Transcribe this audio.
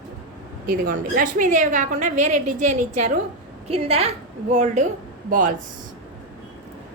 ఇదిగోండి, లక్ష్మీదేవి కాకుండా వేరే డిజైన్ ఇచ్చారు, కింద గోల్డ్ బాల్స్.